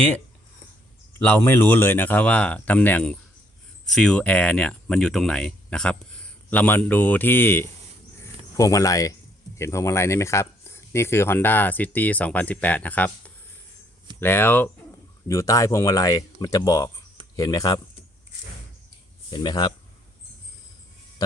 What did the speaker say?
นี้ เราไม่รู้เลยนะครับว่าตำแหน่ง ฟิวแอร์เนี่ยมันอยู่ตรงไหนนะครับ เรามาดูที่ พวงมาลัยเห็นพวงมาลัยนี่ไหมครับ นี่คือ Honda City 2018 นะครับ แล้ว อยู่ใต้พวงมาลัยมันจะบอกเห็นไหมครับ เห็นไหมครับ